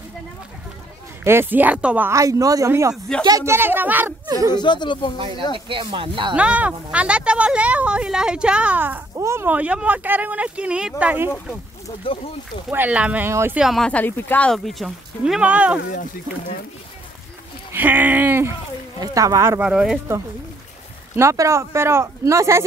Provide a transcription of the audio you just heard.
Es cierto, va. Ay, no, Dios mío. ¿Quién quiere grabar? Si nosotros lo pongamos. Qué manada. No, andate vos lejos y las echás humo. Yo me voy a caer en una esquinita. No, no, los dos juntos. Huélame, hoy sí vamos a salir picados, bicho. Ni modo. Está bárbaro esto. No, pero no sé si.